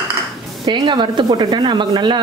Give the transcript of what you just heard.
தேங்காய் வறுத்து போட்டுட்டா நமக்கு நல்லா